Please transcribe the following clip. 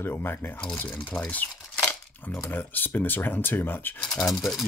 The little magnet holds it in place. I'm not going to spin this around too much, but you